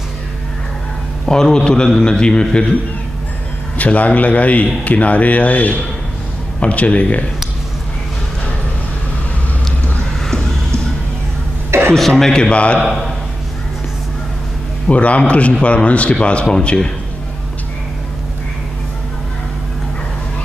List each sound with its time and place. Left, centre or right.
1.2 s a man's voice: centre
3.7 s a man's voice: left
11.7 s a sound: right
12.1 s a man's voice: centre
14.9 s a man's voice: left